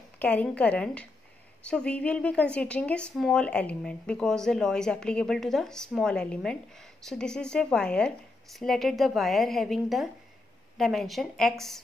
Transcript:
Carrying current. So we will be considering a small element because the law is applicable to the small element. So this is a wire. Let it the wire having the dimension x.